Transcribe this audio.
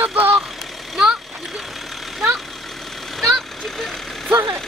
Au bord. Non, non, non, tu peux.